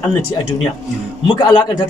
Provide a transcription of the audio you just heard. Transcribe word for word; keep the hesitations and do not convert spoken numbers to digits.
Ta'annati a duniya. Muka alakanta.